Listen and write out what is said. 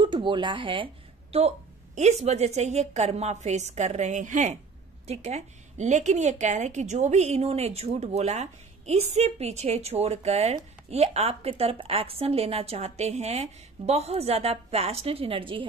बोला है तो इस वजह से ये कर्मा फेस कर रहे हैं, ठीक है। लेकिन ये कह रहे हैं कि जो भी इन्होंने झूठ बोला इससे पीछे छोड़कर ये आपके तरफ एक्शन लेना चाहते हैं। बहुत ज्यादा पैशनेट एनर्जी।